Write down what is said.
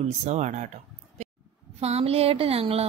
ഉത്സവമാണ് കേട്ടോ. ഫാമിലിയായിട്ട് ഞങ്ങൾ